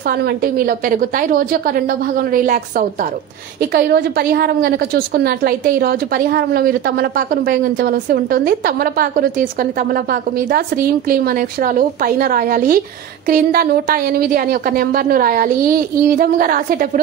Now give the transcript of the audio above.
తుఫాను వంటివి మీలో పెరుగుతాయి. రోజు యొక్క రెండో భాగం రిలాక్స్ అవుతారు. ఇక ఈ రోజు పరిహారం గనక చూసుకున్నట్లయితే ఈ రోజు పరిహారంలో మీరు తమలపాకును ఉపయోగించవలసి ఉంటుంది. తమలపాకును తీసుకొని తమలపాకు మీద శ్రీం క్లీం అనే అక్షరాలు పైన రాయాలి. క్రింద 108 అనే ఒక నెంబర్ను రాయాలి. ఈ విధంగా రాసేటప్పుడు